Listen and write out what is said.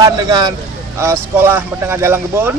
Dengan Sekolah Menengah Jalan Kebun.